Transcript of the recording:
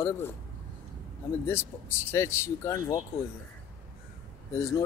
Horrible. I mean, this stretch, you can't walk over here. There is no